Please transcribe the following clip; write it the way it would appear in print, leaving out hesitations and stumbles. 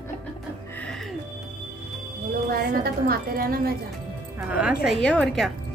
वो लोग आए, मैं कहा तुम आते रहना, मैं जा रही हूँ। हाँ सही है, और क्या।